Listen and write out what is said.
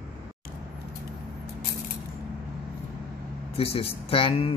This is 10